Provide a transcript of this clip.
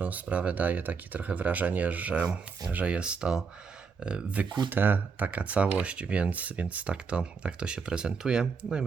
Sprawę daje takie trochę wrażenie, że jest to wykute, taka całość, więc tak to się prezentuje. No i